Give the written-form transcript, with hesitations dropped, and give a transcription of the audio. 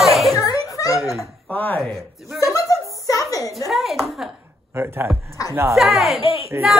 8, 5. Someone said 7. 10. All right, 10. 10. 9. 10. 8.